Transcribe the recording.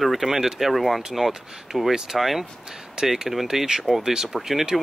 Recommended everyone to not to waste time, take advantage of this opportunity.